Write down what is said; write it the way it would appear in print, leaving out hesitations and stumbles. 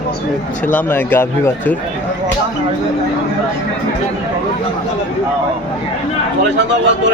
দেখছিলাম গাভী বাছুর।